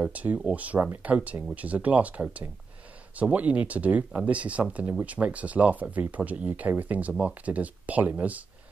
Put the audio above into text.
2 or ceramic coating, which is a glass coating. So what you need to do, and this is something which makes us laugh at VProject UK, where things are marketed as polymers.